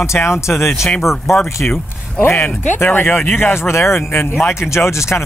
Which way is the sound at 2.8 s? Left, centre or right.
Left.